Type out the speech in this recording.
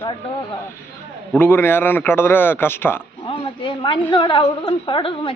ದೊಡ್ಡ. ಹುಡುಗರನ್ನ ಯಾರನ್ನ ಕಡಿದ್ರೆ ಕಷ್ಟ. ಹ್ಞೂ, ಮತ್ತೆ ಮೊನ್ನೆ ನೋಡ, ಹುಡುಗನ್ ಕಡ್ದು.